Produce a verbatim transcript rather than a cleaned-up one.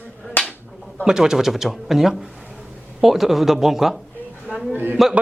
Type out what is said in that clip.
맞죠, 맞죠, 맞죠, 맞죠? 아니요? 어, 나 뭐 한 거야? 맞,